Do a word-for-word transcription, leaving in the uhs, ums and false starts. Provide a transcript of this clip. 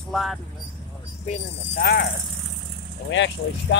Sliding or spinning the tire, and we actually stopped.